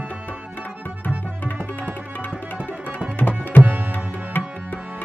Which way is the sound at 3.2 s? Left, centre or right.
Left.